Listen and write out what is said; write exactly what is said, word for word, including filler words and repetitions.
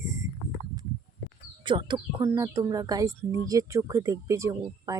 যতক্ষণ না তোমরা গাইস নিজের চোখে দেখবে যে ও।